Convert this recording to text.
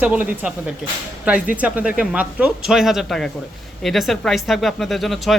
বলে দিচ্ছি আপনাদেরকে, প্রাইস দিচ্ছে আপনাদেরকে মাত্র 6000 টাকা করে। এই ড্রেসের প্রাইস থাকবে আপনাদের জন্য 6।